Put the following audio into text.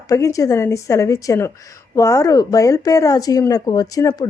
అప్పగించెదనని సెలవిచ్చెను. వారు బయల్పెరాజీమునకు వచ్చినప్పుడు.